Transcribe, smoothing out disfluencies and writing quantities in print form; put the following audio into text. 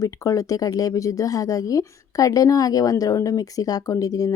ಬಿಟ್ಕೊಳ್ಳುತ್ತೆ ಕಡಲೆ ಬೀಜದ್ದು. ಹಾಗಾಗಿ ಕಡಲೆನೂ ಹಾಗೆ ಒಂದು ರೌಂಡು ಮಿಕ್ಸಿಗೆ ಹಾಕ್ಕೊಂಡಿದ್ದೀನಿ.